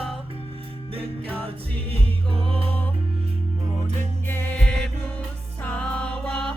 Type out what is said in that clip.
느껴지고 모든 게 무서워.